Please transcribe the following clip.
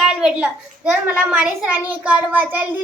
भेटलं. जर मला माने सरांनी हे कार्ड वाचायला दिलं.